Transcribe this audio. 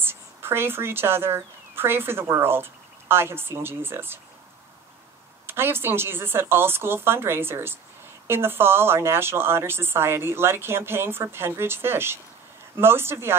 Pray for each other, pray for the world. I have seen Jesus. I have seen Jesus at all school fundraisers. In the fall, our National Honor Society led a campaign for Pennridge Fish. Most of the